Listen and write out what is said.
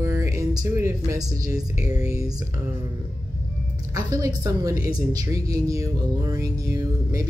Intuitive messages, Aries. I feel like someone is intriguing you, alluring you. Maybe.